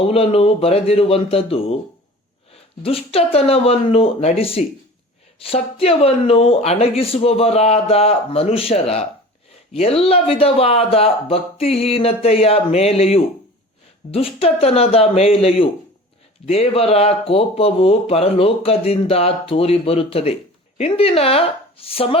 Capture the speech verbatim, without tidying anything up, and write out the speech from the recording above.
ಪೌಲನು ಬರೆದಿರುವಂಥದ್ದು, ದುಷ್ಟತನವನ್ನು ನಡೆಸಿ ಸತ್ಯವನ್ನು ಅಣಗಿಸುವವರಾದ ಮನುಷ್ಯರ ಎಲ್ಲ ವಿಧವಾದ ಭಕ್ತಿಹೀನತೆಯ ಮೇಲೆಯೂ ದುಷ್ಟತನದ ಮೇಲೆಯೂ ದೇವರ ಕೋಪವು ಪರಲೋಕದಿಂದ ತೋರಿಬರುತ್ತದೆ. ಇಂದಿನ ಸಮ.